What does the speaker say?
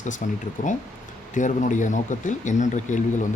Discuss பண்ணிகிட்ருக்கிறோம். தேர்வினுடைய நோக்கத்தில் என்னென்ற கேள்விகள் வந்து.